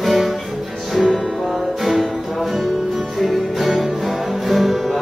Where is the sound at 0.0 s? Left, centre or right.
Centre.